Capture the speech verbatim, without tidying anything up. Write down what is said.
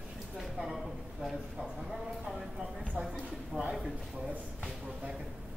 Declarar public class e tal. Mas agora parei para pensar, existe private class ou protected?